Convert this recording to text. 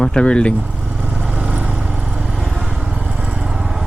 একটা বিল্ডিং।